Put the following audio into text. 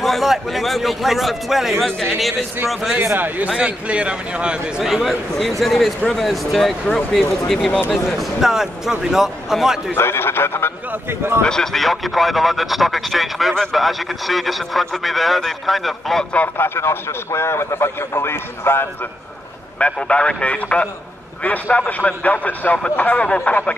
Light will enter your place of dwelling. He won't get any of his brothers. You see clearer when you have this. But he won't use any of his brothers to corrupt people to give you more business. No, probably not. I might do. Ladies and gentlemen, this is the Occupy the London Stock Exchange movement, but as you can see just in front of me there, they've kind of blocked off Paternoster Square with a bunch of police and vans and metal barricades, but the establishment dealt itself a terrible propaganda.